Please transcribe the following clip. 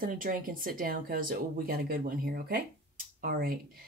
To drink and sit down because we got a good one here, okay? All right.